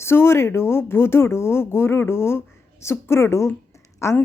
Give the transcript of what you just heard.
సూర్యుడు, బుధుడు, గురుడు, శుక్రుడు.